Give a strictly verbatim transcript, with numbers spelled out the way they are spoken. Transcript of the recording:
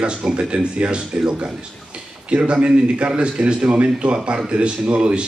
Las competencias locales. Quiero también indicarles que en este momento, aparte de ese nuevo diseño,